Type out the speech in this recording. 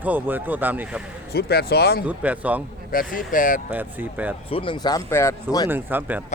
โทรเบอร์โทรตามนี้ครับ 082 082 848 848 0138 0138.